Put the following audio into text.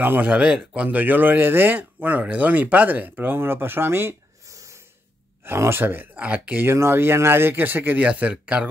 Vamos a ver, cuando yo lo heredé, bueno, lo heredó mi padre, pero luego me lo pasó a mí. Vamos a ver, aquello no había nadie que se quería hacer cargo.